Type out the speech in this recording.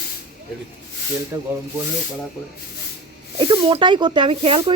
একটু তেলটা গরম করে নেবো কড়া করে। একটু মোটাই করতে, আমি খেয়াল করি।